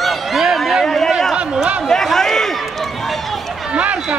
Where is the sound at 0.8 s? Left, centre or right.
Centre.